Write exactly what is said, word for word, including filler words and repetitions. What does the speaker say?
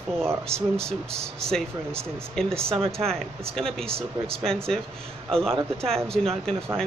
For swimsuits, say for instance, in the summertime. It's gonna be super expensive. A lot of the times you're not gonna find